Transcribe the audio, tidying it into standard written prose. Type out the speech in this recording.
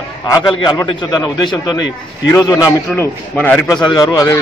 ఆకలికి అలమటించొద్దన్న ఉద్దేశంతో ఈరోజు నా మిత్రులు మన హరిప్రసాద్ గారు, అదే.